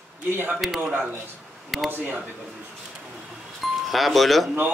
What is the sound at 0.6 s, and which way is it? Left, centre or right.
Speech, centre.